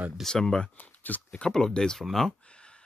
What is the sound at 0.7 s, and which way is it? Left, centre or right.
Speech, left.